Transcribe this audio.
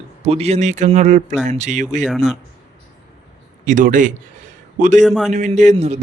പുതിയ നീക്കങ്ങൾ പ്ലാൻ ചെയ്യുകയാണ്. ഇതോടെ ഉദയഭാനുവിന്റെ.